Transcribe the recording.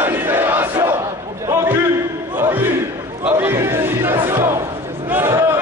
Libération. Aucune. Aucune. Aucune hésitation.